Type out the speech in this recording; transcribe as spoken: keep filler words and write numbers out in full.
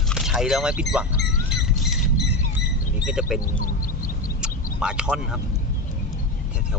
ใช้แล้วไม่ผิดหวังครับ อันนี้ก็จะเป็น ปลาช่อนครับ แถว